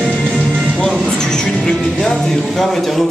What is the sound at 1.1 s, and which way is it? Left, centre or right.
Speech, centre.